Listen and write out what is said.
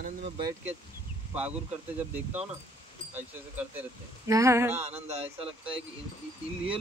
आनंद में बैठ के पागुर करते जब देखता हूँ ना, ऐसे ऐसे करते रहते हैं, बड़ा आनंद आया। ऐसा लगता है कि ये।